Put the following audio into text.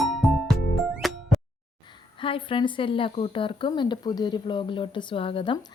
Hi friends, എല്ലാ കൂട്ടുകാർക്കും എന്റെ പുതിയൊരു വ്ളോഗിലോട്ട് സ്വാഗതം.